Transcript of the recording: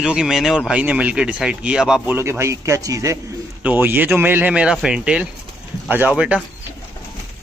जो कि मैंने और भाई ने मिलकर डिसाइड की। अब आप बोलोगे भाई क्या चीज़ है, तो ये जो मेल है मेरा फैंटेल, आ जाओ बेटा।